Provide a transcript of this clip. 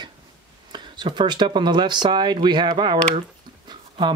So first up on the left side, we have our